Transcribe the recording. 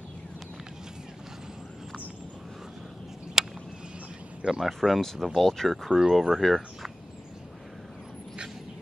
Got my friends, the Vulture crew over here.